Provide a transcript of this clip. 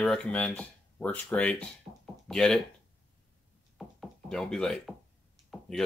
Recommend. Works great. Get it. Don't be late. You guys.